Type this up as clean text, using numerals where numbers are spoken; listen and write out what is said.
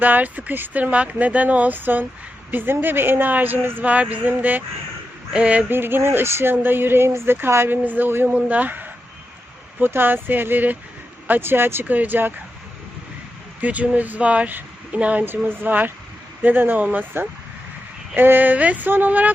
Sıkıştırmak neden olsun? Bizim de bir enerjimiz var. Bizim de bilginin ışığında, yüreğimizde, kalbimizde, uyumunda potansiyelleri açığa çıkaracak gücümüz var, inancımız var. Neden olmasın? Ve son olarak